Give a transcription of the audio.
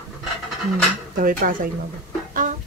Ta wi pasa i mama.